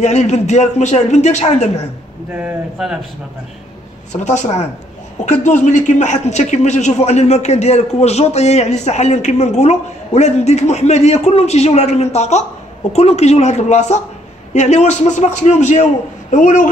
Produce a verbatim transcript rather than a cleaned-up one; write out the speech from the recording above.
يعني البنت ديالك ماشي البنت ديالك شحال عندها من عام؟ طالع في سبعطاش. سبعطاش عام. وكدوز ملي كيما حتى انت كيما تنشوفوا ان المكان ديالك هو الجوطيه، يعني حاليا كيما نقولوا ولاد مدينة المحمدية كلهم تيجيو لهذه المنطقة وكلهم كيجيو لهذه البلاصة. يعني واش ما سبقش لهم جاو ولو.